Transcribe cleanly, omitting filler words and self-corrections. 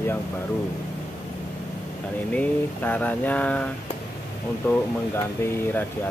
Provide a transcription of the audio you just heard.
yang baru. Dan ini caranya untuk mengganti radiator.